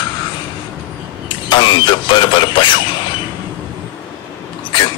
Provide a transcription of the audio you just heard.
अंध बर्बर पशु।